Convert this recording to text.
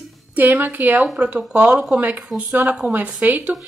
tema que é o protocolo, como é que funciona, como é feito.